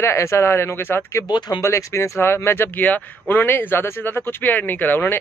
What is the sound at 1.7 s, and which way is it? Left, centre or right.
Speech, left.